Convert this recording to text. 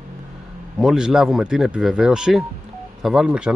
Μόλις λάβουμε την επιβεβαίωση, θα βάλουμε ξανά.